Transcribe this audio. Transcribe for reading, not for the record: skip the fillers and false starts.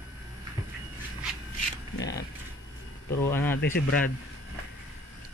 Yan. Turuan natin si Brad.